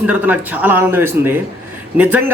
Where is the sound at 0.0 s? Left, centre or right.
Centre.